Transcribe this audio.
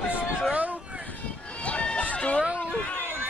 Stroke! Stroke!